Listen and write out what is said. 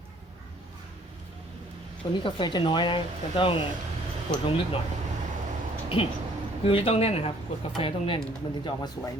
ตัวนี้กาแฟจะน้อยนะจะต้อง กดลงลึกหน่อย คือมันจะต้องแน่นนะครับ กดกาแฟต้องแน่น มันถึงจะออกมาสวย